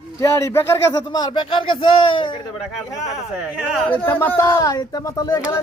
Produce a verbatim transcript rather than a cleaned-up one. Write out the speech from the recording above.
টিয়ারি বেকার গেছে তোমার, বেকার গেছে। এটা মাথা, এটা মাথা লয়ে খেলা।